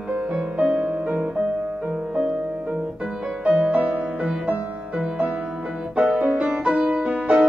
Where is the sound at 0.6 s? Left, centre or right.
Right.